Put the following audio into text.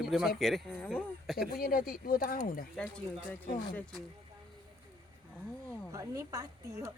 Boleh makan deh. Saya punya dah 2 tahun dah. Cacing, cacing, cacing. Oh. Hak ni pati, hak.